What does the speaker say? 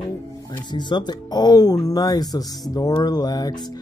I see something. Oh, nice, a Snorlax.